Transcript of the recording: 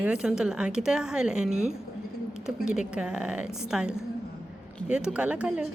Contohlah, kita highlight yang ni. Kita pergi dekat style. Kita tukarlah colour.